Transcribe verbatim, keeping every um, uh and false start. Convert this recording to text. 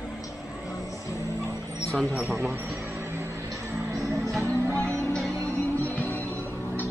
三产房吗？